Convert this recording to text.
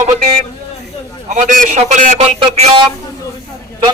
সভাপতি, আমাদের সকলের একান্ত প্রিয়।